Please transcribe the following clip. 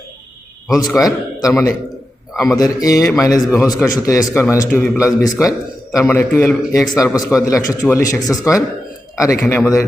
Whole square. তার মানে আমাদের a minus b whole square সূত্র a square minus two b plus b square। তার মানে 12 এক্স, তারপর স্কোয়ার দিলে 144 এক্স স্কোয়ার। আর এখানে আমাদের।